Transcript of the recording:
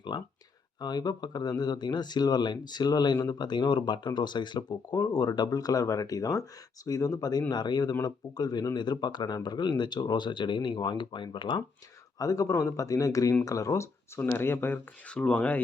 இப்போ பார்க்குறது வந்து பார்த்திங்கன்னா silver line. Silver line வந்து பார்த்திங்கன்னா ஒரு பட்டன் ரோஸ் சைஸில் பூக்கும், ஒரு double colour variety தான். ஸோ இது வந்து பார்த்திங்கன்னா நிறைய விதமான பூக்கள் வேணும்னு எதிர்பார்க்குற நண்பர்கள் இந்த ரோசா செடியை நீங்கள் வாங்கி பயன்பெறலாம். அதுக்கப்புறம் வந்து பார்த்திங்கன்னா green colour rose. So நிறைய பேர் சொல்லுவாங்க.